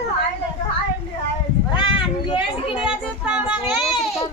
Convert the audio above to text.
Hi అండి, hi అండి. ఏంటి?